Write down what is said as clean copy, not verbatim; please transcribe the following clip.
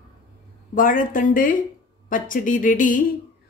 வாழைத்தண்டு பச்சடி ரெடி.